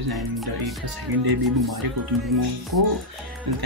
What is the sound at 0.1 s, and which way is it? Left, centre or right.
Speech, centre.